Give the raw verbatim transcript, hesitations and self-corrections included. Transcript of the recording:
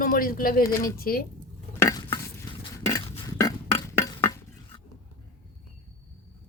মরিচগুলো ভেজে নিচ্ছি।